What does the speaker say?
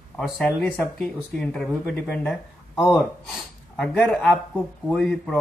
और सैलरी सबकी उसकी इंटरव्यू पे डिपेंड है। और अगर आपको कोई भी